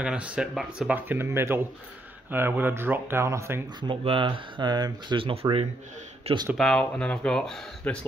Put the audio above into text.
Going to sit back to back in the middle with a drop down, I think, from up there, because there's enough room just about. And then I've got this.